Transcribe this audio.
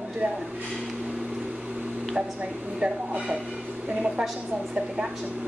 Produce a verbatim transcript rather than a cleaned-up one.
Do that one. That was my, you got it all? Okay. Any more questions on septic action?